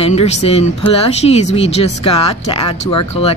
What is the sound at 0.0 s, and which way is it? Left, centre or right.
Speech, centre.